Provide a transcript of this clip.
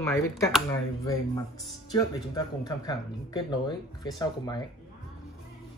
Máy bên cạnh này về mặt trước để chúng ta cùng tham khảo những kết nối phía sau của máy.